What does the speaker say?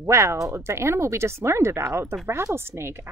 Well, the animal we just learned about, the rattlesnake,